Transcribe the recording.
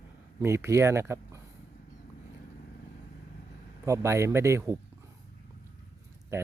มีเพี้ยนะครับ เพราะใบไม่ได้หุบ แต่